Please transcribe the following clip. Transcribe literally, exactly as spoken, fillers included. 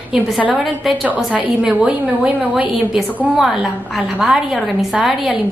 Y empecé a lavar el techo, o sea, y me voy y me voy y me voy y empiezo como a, la, a lavar y a organizar y a limpiar.